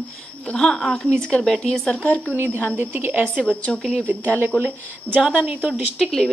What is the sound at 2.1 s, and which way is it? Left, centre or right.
Speech, left.